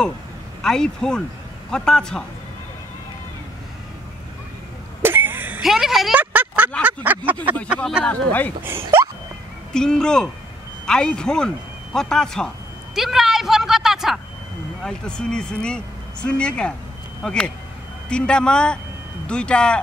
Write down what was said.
IPhone कता छ? फेरि फेरि। लास्ट दुईचोटि भइसक्यो, अब लास्ट है। तिम्रो आइफोन कता छ? तिम्रो आइफोन कता छ? अहिले त सुनि सुनि सुनिए क्या। ओके, तिनटामा दुईटा।